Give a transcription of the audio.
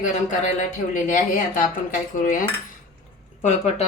गरम करायला ठेवलेले आहे. आता आपण काय करूया, पळपटा.